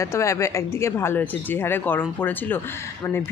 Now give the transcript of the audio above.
তবে একদিকে ভালো হয়েছে, যে হারে গরম পড়েছিল, মানে।